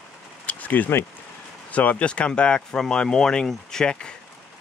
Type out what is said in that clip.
Excuse me. So I've just come back from my morning check.